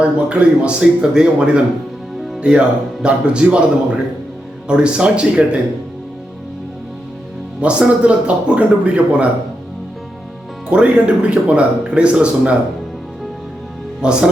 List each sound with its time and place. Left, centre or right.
0.0 s speech: centre
4.7 s speech: centre
7.6 s speech: right
10.7 s speech: centre
14.0 s speech: centre